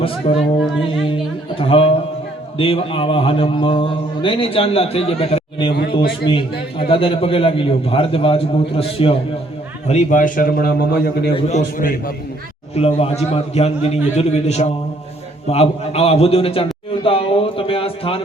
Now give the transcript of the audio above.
નમસ્કરોમિ. અતઃ દેવ આવાહનમ. નહીં નહીં, ચાંદલા થઈ ગયા, બેઠા. વૃતોસ્મિ. આ દાદાને પગે લાગી લ્યો. ભારદ્વાજ ગોત્રસ્ય હરિભાઈ શર્મણા મમ યજ્ઞ વૃતોસ્મિ. વાજીમાધ્યાંદિની યજુર્વેદશા. આ આભુદેવને ચાંદ. દેવતાઓ, તમે આ સ્થાન.